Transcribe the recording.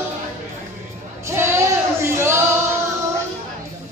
Carry on.